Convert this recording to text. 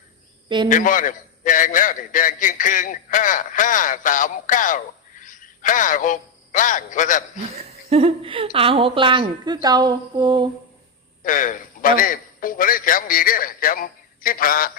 เป็น เห็นบ่เนี่ยแดงแล้วนี่แดงจริงคืง553956ล่างว่าซั่น 56ล่างคือเก่าปู เออบัดนี้ปู่ก็เลยแถมอีกเด้แถม15